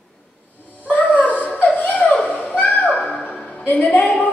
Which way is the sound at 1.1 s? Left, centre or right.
Left.